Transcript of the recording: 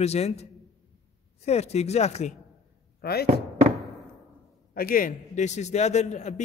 Represent 30 exactly, right? Again, this is the other.